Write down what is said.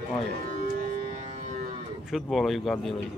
Oya. Shut bola yu galdila.